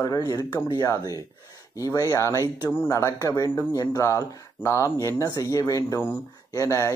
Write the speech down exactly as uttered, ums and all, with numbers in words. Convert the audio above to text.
இருக்க முடியாது. இவை அனைத்தும் நடக்க வேண்டும் என்றால் நாம் என்ன செய்ய வேண்டும் என.